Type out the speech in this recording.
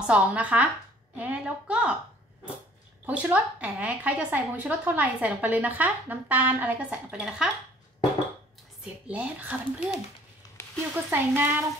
2นะคะแล้วก็ ผงชูรสใครจะใส่ผงชูรสเท่าไหร่ใส่ลงไปเลยนะคะน้ำตาลอะไรก็ใส่ลงไปเลยนะคะ เสร็จแล้วนะคะเพื่อนๆเปรี้ยวก็ใส่งาลง